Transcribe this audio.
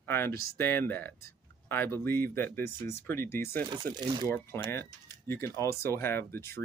I understand that. I believe that this is pretty decent. It's an indoor plant. You can also have the tree.